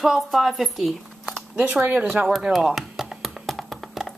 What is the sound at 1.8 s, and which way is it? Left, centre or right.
Speech, right.